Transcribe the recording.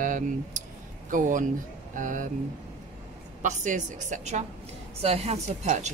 go on buses, etc. So how to purchase.